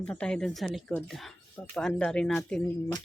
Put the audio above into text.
Punta tayo dun sa likod. Papaandarin natin yung